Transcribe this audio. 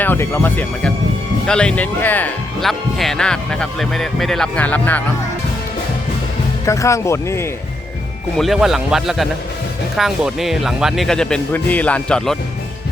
เอาเด็กเรามาเสี่ยงเหมือนกัน ก็เลยเน้นแค่รับแห่นาคนะครับ เลยไม่ได้รับงานรับนาคเนาะ ข้างๆโบสถ์นี่ กูหมุนเรียกว่าหลังวัดแล้วกันนะข้างๆโบสถ์นี่หลังวัดนี่ก็จะเป็นพื้นที่ลานจอดรถ